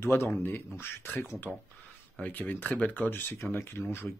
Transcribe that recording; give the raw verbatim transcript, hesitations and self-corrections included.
Doigt dans le nez, donc je suis très content. Euh, qui avait une très belle cote, je sais qu'il y en a qui l'ont joué.